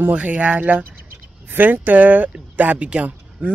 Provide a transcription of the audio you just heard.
Montréal, 20h d'Abidjan.